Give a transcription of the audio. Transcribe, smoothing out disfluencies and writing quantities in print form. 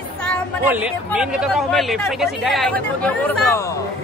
Main গেটৰ পৰা সোমাই লেফ্ট চাইডে চিধাই আহি থাকিব, ক'ত আছ?